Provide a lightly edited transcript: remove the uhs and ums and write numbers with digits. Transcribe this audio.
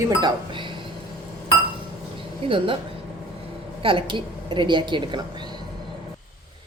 ബുദ്ധിമുട്ടാവും. ഇതൊന്ന് കലക്കി റെഡിയാക്കി എടുക്കണം.